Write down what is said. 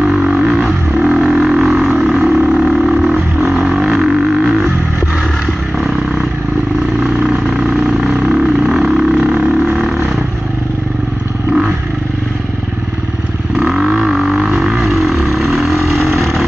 (no speech)